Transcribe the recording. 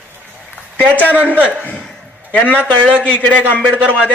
त्याच्यानंतर यांना कळलं की इकडे एक आंबेडकरवादी.